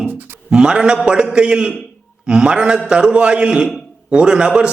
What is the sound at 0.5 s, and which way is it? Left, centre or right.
A man's voice, centre.